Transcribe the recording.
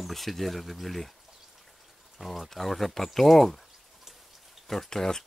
Мы сидели на мели. Вот. А уже потом, то, что я